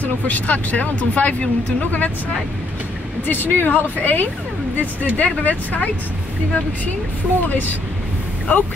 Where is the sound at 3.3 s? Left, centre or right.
Left.